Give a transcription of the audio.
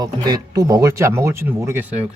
근데 또 먹을지 안 먹을지는 모르겠어요.